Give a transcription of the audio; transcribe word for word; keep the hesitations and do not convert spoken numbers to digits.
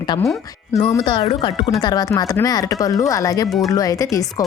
ఉంటాము. నోముతాడు కట్టుకున్న తర్వాత మాత్రమే అరటిపళ్ళు అలాగే బూర్లు అయితే తీసుకోవాలి.